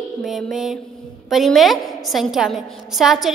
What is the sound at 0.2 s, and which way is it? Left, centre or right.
A woman's voice, centre.